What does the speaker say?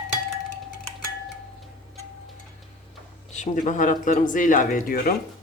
Şimdi baharatlarımızı ilave ediyorum.